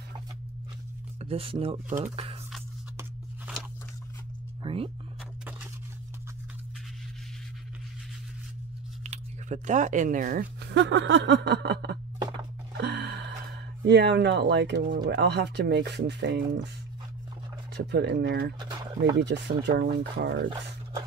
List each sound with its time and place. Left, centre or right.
1.2 s speech: right
4.6 s music: right
9.0 s speech: right
12.7 s a sound: right
13.8 s speech: right
17.7 s speech: right